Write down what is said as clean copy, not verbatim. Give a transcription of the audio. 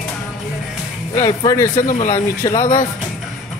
Era el Fernie haciéndome las micheladas.